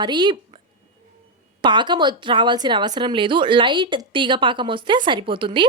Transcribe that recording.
మరీ పాకం రావాల్సిన అవసరం లేదు, లైట్ తీగ పాకం వస్తే సరిపోతుంది.